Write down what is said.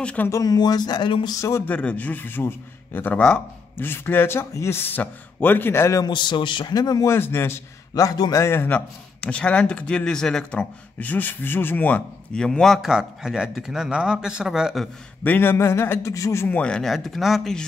كنظن موازنه على مستوى الذرات، جوج في جوج هي 4، جوج في 3 هي 6، ولكن على مستوى الشحنة ما موازناش. لاحظوا معايا هنا شحال عندك ديال les électrons، جوج في جوج moins هي moins 4، بحال اللي عندك هنا ناقص 4 e، بينما هنا عندك جوج moins يعني عندك ناقص.